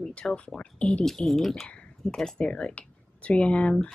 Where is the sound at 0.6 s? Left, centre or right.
Left.